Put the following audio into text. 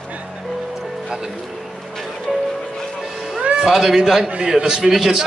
Halleluja. Vater, wir danken dir, dass wir dich jetzt